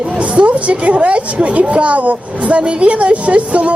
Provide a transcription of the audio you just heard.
Супчики, гречку і каву. За мівіною щось солодке.